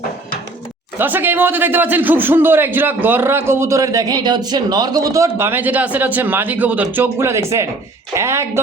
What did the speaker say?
দর্শক, এই মুহূর্তে দেখতে পাচ্ছেন খুব সুন্দর এক জোড়া গররা কবুতরের। দেখেন, এটা হচ্ছে নর কবুতর, বামে যেটা আছে এটা হচ্ছে মাদি কবুতর। চোখগুলো দেখছেন একদম।